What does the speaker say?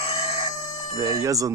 Ve yazın.